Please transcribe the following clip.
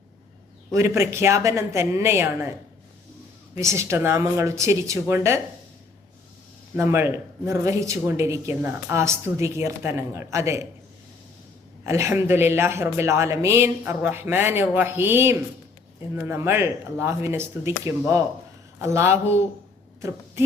ഒരു പ്രഖ്യാപനം തന്നെയാണ് വിശിഷ്ടനാമങ്ങൾ ഉച്ചരിച്ചുകൊണ്ട് നമ്മൾ നിർവഹിച്ചുകൊണ്ടിരിക്കുന്ന ആ സ്തുതി കീർത്തനങ്ങൾ. അതെ, അൽഹംദുലില്ലാഹി റബ്ബിൽ ആലമീൻ അർ-റഹ്മാനിർ റഹീം എന്ന് നമ്മൾ അള്ളാഹുവിനെ സ്തുതിക്കുമ്പോൾ അള്ളാഹു തൃപ്തി.